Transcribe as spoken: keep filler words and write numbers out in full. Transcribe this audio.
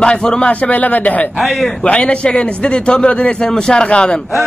Baxay furmaha Shabeellada Dhexe, waxayna sheegeen siddeed iyo toban bilood inaysan mushaar qaadan.